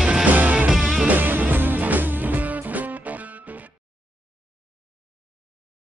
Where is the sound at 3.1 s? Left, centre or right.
Right.